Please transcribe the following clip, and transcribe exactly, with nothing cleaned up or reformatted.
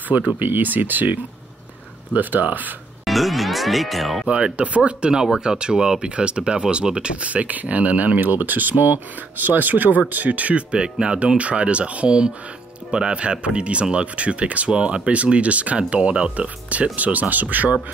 Foot will be easy to lift off. Moments later. Alright, the fork did not work out too well because the bevel is a little bit too thick and the anatomy a little bit too small. So I switched over to toothpick. Now don't try this at home, but I've had pretty decent luck with toothpick as well. I basically just kind of dulled out the tip so it's not super sharp.